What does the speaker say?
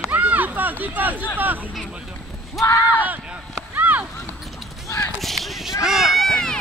10 passes, 10 passes, 10 passes.